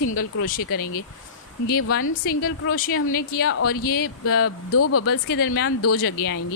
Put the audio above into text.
Single crochet करेंगे। ये 1 single crochet हमने किया और ये दो बबल्स के दरमियान दो जगह आएंगी।